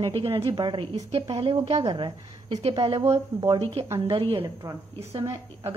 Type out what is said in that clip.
Kinetic energy बढ़ रही। इसके पहले वो क्या कर रहा है, इसके पहले वो बॉडी के अंदर ही इलेक्ट्रॉन, इस समय अगर।